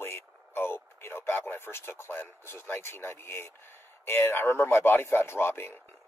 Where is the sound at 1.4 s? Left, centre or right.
Left.